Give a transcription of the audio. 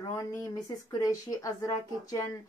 Roni, Mrs Qureshi, Azra kitchen.